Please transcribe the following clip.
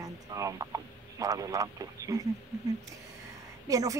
Más adelante, sí. Bien.